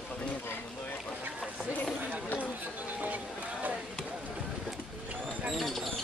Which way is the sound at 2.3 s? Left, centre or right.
Right.